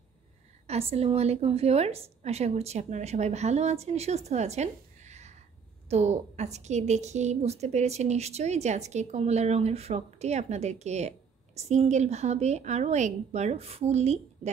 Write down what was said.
আসসালামু আলাইকুম ভিউয়ার্স, আশা করছি আপনারা সবাই ভালো আছেন, সুস্থ আছেন। তো আজকে দেখেই বুঝতে পেরেছেন নিশ্চয়ই যে আজকে কমলা রঙের ফ্রকটি আপনাদেরকে সিঙ্গেলভাবে আরও একবার ফুললি।